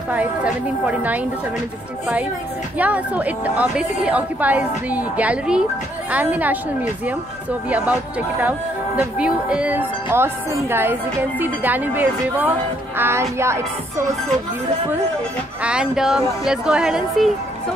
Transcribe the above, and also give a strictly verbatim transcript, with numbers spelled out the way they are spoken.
Five, seventeen forty-nine to seventeen sixty-five. Yeah, so it uh, basically occupies the gallery and the National Museum. So we are about to check it out. The view is awesome, guys. You can see the Danube River, and yeah, it's so so beautiful. And um, let's go ahead and see. So.